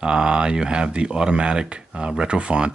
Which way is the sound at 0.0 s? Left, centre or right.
Right.